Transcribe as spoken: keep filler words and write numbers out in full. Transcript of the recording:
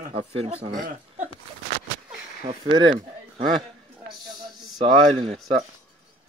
Aferin sana. Aferin. Ha. Sağ elini. Sağ.